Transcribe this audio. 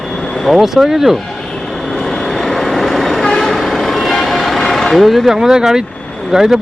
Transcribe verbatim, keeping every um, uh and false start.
অবস্থা কিছু এগুলো যদি আমাদের গাড়ি গাড়িতে।